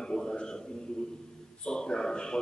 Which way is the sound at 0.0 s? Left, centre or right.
Centre.